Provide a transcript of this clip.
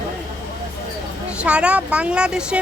সারা বাংলাদেশে।